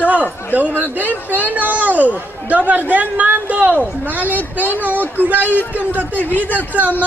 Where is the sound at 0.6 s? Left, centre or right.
Right.